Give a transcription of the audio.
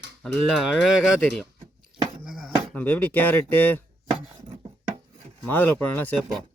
நல்லா அழகாக தெரியும். நம்ம எப்படி கேரட்டு மாதுளப்பழம்லாம் சேர்ப்போம்.